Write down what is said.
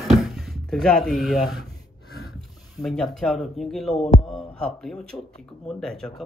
Thực ra thì mình nhập theo được những cái lô nó hợp lý một chút thì cũng muốn để cho các.